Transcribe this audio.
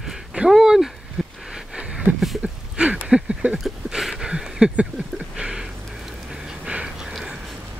Come on.